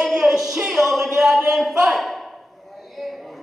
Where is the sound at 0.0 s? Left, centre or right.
Centre.